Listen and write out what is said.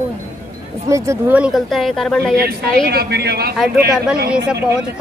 उसमें जो धुआं निकलता है, carbon dioxide, hydrocarbon, ये सब बहुत।